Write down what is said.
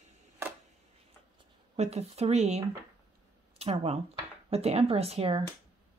With the three, or well, with the Empress here,